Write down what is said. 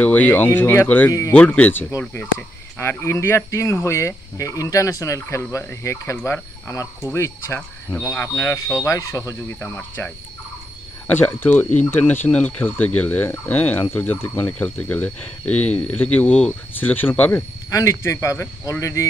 ওই অংশগ্রহণ করে গোল্ড পেয়েছে। গোল্ড পেয়েছে। আর ইন্ডিয়ার টিম হয়ে ইন্টারন্যাশনাল খেলবার আমার খুবই ইচ্ছা এবং আপনারা সবাই সহযোগিতা আমার চাই। আচ্ছা, তো ইন্টারন্যাশনাল খেলতে গেলে, হ্যাঁ, আন্তর্জাতিক মানে খেলতে গেলে এটা কি ও সিলেকশন পাবে? হ্যাঁ, নিশ্চয়ই পাবে। অলরেডি।